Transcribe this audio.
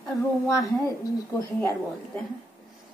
रोआ है जिसको हेयर बोलते हैं।